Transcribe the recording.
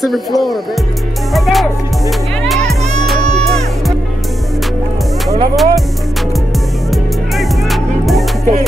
Kissimmee, Florida, baby. Another one.